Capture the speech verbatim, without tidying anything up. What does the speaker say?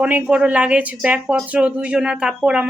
অনেক বড় লাগেজ, ব্যাগপত্র, দুইজনের কাপড়।